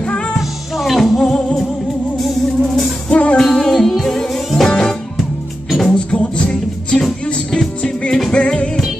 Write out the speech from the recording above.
How long it's gonna take till you speak to me, babe?